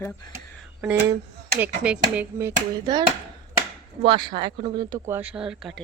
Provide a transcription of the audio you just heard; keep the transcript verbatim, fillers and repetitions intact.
খারাপ, মানে মেঘ মেঘ মেঘ মেঘ ওয়েদার, কুয়াশা, এখনও পর্যন্ত কুয়াশা আর কাটে।